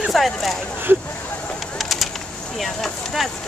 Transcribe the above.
Inside the bag. Yeah, that's.